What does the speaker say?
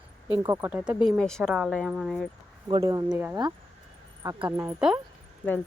ఇంకొకటి అయితే భీమేశ్వర ఆలయం అనే గుడి ఉంది కదా, అక్కడనైతే.